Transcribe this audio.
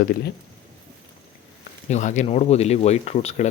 ಇಲ್ಲಿ ನೀವು ಹಾಗೆ ನೋಡ್ಬೋದು, ಇಲ್ಲಿ ವೈಟ್ ರೂಟ್ಸ್ಗಳೆಲ್ಲ.